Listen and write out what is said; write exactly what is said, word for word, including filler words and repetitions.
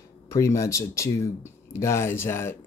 Pretty much the two guys that